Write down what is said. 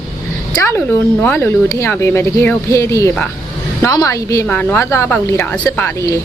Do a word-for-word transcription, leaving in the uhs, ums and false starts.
ကြားလူလူနွားလူလူထင်ရပေမဲ့တကယ်တော့ဖရဲသီးတွေပါ။နွားမကြီးဘေးမှာနွားသားပေါက်လေးတောင်အစ်စ်ပါသေးတယ်။